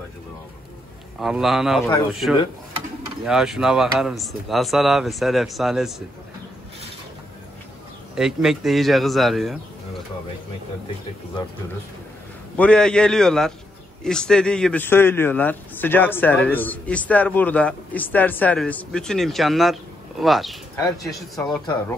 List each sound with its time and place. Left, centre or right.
1.2 s speech: centre
3.3 s speech: centre
8.2 s speech: centre
12.5 s a man's voice: centre
20.7 s a man's voice: centre